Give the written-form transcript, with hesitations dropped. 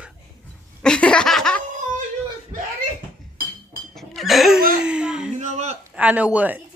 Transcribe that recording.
Oh, you was ready? You know what? I know what.